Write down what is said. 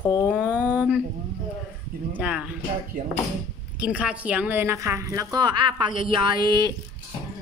ขม ผม กิน จ้ะ กินข้าวเขียง กินคาเขียงเลยนะคะ แล้วก็อ้าปากใหญ่ๆ